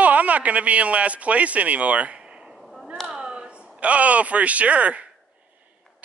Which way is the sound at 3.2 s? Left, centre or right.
Centre.